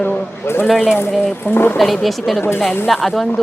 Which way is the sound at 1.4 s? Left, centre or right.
Left.